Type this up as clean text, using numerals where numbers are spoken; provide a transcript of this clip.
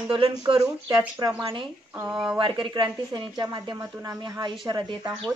आंदोलन करू. त्याचप्रमाणे वारकरी क्रांती सेनेच्या माध्यमातून आम्ही हा इशारा देत आहोत.